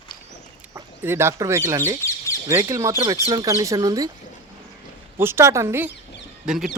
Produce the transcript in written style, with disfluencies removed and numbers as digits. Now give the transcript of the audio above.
ఇది doctor vehicle అండి. Vehicle మాత్రం ఎక్సలెంట్ కండిషన్ ఉంది. పుష్ స్టార్ట్ అండి దీనికి.